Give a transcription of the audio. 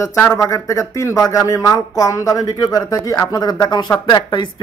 4 ভাগের থেকে 3 ভাগে আমি মাল কম দামে বিক্রি করে থাকি। আপনাদের দেখানোর সাথে একটা।